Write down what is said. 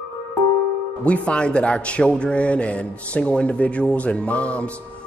We find that our children and single individuals and moms